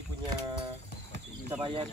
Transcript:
Punya capaian.